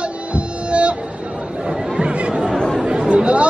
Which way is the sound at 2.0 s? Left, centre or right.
Right.